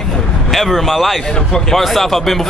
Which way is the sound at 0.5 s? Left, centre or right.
Centre.